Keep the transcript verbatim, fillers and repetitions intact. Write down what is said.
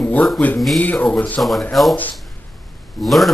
Work with me or with someone else. Learn.